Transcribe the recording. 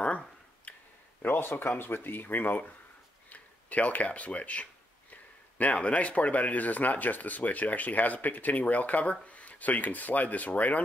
It also comes with the remote tailcap switch. Now, the nice part about it is it's not just the switch. It actually has a Picatinny rail cover, so you can slide this right on.